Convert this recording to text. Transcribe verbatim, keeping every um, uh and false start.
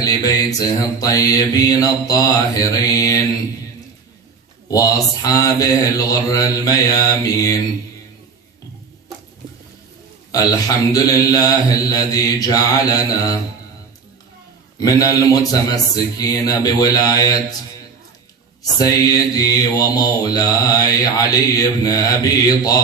بيته الطيبين الطاهرين وأصحابه الغر الميامين. الحمد لله الذي جعلنا من المتمسكين بولاية سيدي ومولاي علي بن أبي طالب.